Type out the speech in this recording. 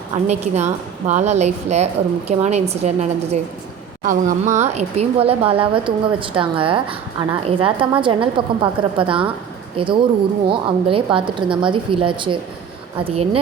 அன்னைக்கு தான் பாலா லைஃப்பில் ஒரு முக்கியமான இன்சிடெண்ட் நடந்தது. அவங்க அம்மா எப்பயும் போல் பாலாவை தூங்க வச்சுட்டாங்க. ஆனால் யதார்த்தமாக ஜன்னல் பக்கம் பார்க்குறப்ப தான் ஏதோ ஒரு உருவம் அவங்களே பார்த்துட்டு இருந்த மாதிரி ஃபீல் ஆச்சு. அது என்ன?